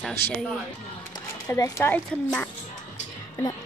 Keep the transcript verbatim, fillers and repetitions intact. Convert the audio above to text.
I'll show you. So they started to match and